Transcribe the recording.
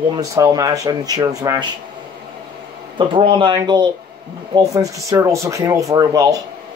Women's title match and the Cheers match. The Braun angle, all things considered, also came off very well.